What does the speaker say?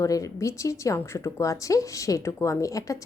বিচির যে অংশটুকু আছে সেটুকু আমি একটা।